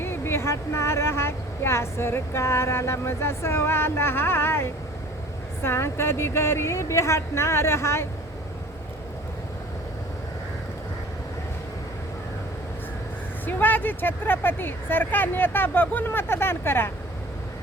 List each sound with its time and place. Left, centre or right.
0.0 s a woman's voice: left
13.4 s speech: left